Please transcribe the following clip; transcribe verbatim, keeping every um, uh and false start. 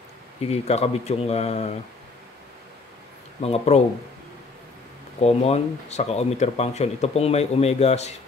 Ikakabit yung uh, mga probe. Common, saka ohmmeter function. Ito pong may omega.